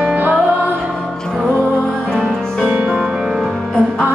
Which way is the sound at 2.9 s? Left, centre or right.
Centre.